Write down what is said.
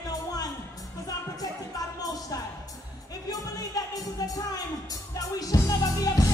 No one, because I'm protected by the Most High. If you believe that this is a time that we should never be afraid.